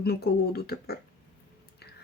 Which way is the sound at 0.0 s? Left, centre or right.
Left.